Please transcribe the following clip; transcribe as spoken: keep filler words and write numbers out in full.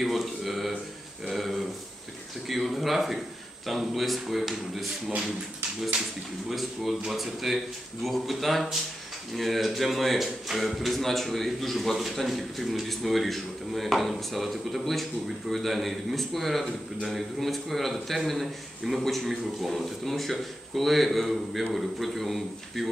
От, е, е, так- такий от графік, там близько, я кажу, десь, мабуть, близько скільки, близько двадцяти двох питань, е, де ми е, призначили, їх дуже багато питань, які потрібно дійсно вирішувати. Ми написали таку табличку: відповідальний від міської ради, відповідальний від громадської ради, терміни, і ми хочемо їх виконувати. Тому що коли, е, я говорю, протягом пів